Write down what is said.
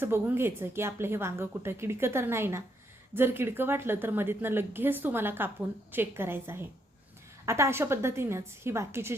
बघून घ्यायचं की आपलं हे वांगं कुठं किडकं तर नाही ना. जर किडकं वाटलं तर मधीतनं लगेच तुम्हाला कापून चेक करायचं आहे. आता अशा पद्धतीनेच ही बाकीची.